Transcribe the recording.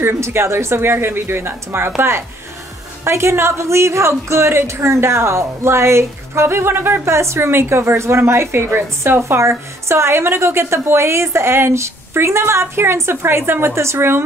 Room together, so we are going to be doing that tomorrow. But I cannot believe how good it turned out. Like, probably one of our best room makeovers, one of my favorites so far. So I am going to go get the boys and bring them up here and surprise them with this room.